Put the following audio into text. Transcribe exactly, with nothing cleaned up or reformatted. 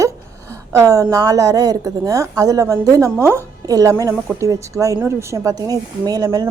நாலு அறை இருக்குதுங்க. அதில் வந்து நம்ம எல்லாமே நம்ம கொட்டி வச்சுக்கலாம். இன்னொரு விஷயம் பார்த்திங்கன்னா, இதுக்கு மேலே மேலே.